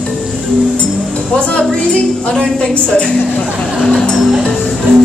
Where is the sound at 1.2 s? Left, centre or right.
Left.